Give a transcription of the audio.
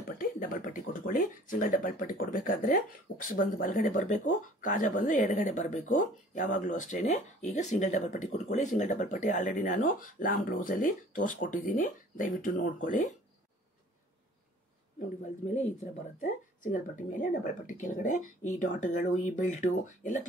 ಪಟ್ಟಿ ಡಬಲ್ ಪಟ್ಟಿ ಕೊಟ್ಕೊಳ್ಳಿ. Single double ಪಟ್ಟಿ ಕೊಡಬೇಕಾದ್ರೆ ಉಕ್ಸ್ ಬಂದು ಬಲಗಡೆ ಬರಬೇಕು, ಕಾಜ ಬಂದು ಎಡಗಡೆ ಬರಬೇಕು ಯಾವಾಗಲೂ ಅಷ್ಟೇ. ಈಗ ಸಿಂಗಲ್ ಡಬಲ್ ಪಟ್ಟಿ ಕೊಟ್ಕೊಳ್ಳಿ. ಸಿಂಗಲ್ ಡಬಲ್ ಪಟ್ಟಿ ಆಲ್ರೆಡಿ ನಾನು ಲಾಂಗ್ ಬ್ಲೌಸಲ್ಲಿ ತೋರಿಸ್ಕೊಟ್ಟಿದ್ದೀನಿ, ದಯವಿಟ್ಟು ನೋಡ್ಕೊಳ್ಳಿ. ನೋಡಿ, ಹೊಲ್ದ ಮೇಲೆ ಈ ಥರ ಬರುತ್ತೆ. ಸಿಂಗಲ್ ಪಟ್ಟಿ ಮೇಲೆ ಡಬಲ್ ಪಟ್ಟಿ ಕೆಳಗಡೆ ಈ ಡಾಟ್ಗಳು, ಈ ಬೆಲ್ಟು ಎಲ್ಲ.